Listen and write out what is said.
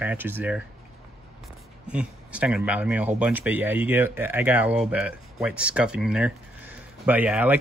Scratches there. It's not gonna bother me a whole bunch, but yeah, I got a little bit white scuffing there. But yeah, I like